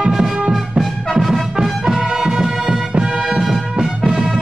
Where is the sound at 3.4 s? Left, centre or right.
Centre.